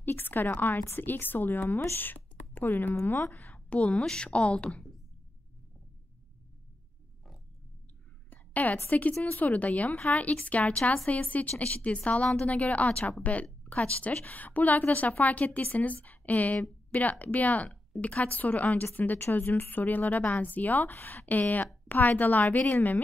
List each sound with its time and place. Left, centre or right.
0.0 s a woman's voice: left
1.7 s speech: left
2.0 s a sound: left
2.9 s speech: left
3.8 s a woman's voice: centre
8.3 s a sound: left
9.2 s a woman's voice: left